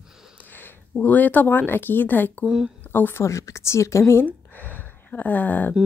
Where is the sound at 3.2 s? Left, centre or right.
Left.